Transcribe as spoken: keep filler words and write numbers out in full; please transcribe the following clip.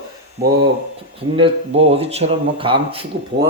뭐 국내 뭐 어디처럼 뭐 감추고 보안.